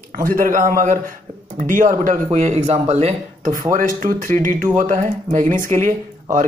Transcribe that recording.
उसी तरह का हम अगर डी ऑर्बिटल का कोई एग्जाम्पल लें तो 4s2 3d2 होता है मैग्नीज के लिए, और।